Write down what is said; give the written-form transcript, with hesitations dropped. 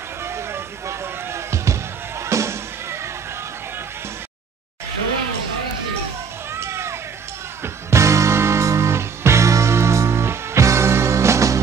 Nos vamos, ahora sí.